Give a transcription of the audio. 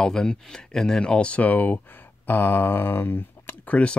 Calvin, and then also criticized.